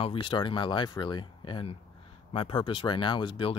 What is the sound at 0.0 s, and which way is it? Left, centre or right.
Speech, left.